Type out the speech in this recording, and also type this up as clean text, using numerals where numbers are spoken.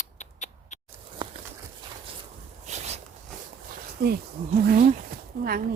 นี่ข้างหลัง